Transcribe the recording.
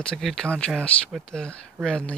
That's a good contrast with the red and the